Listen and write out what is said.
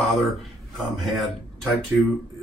Father had type 2